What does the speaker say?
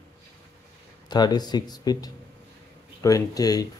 36 feet 28।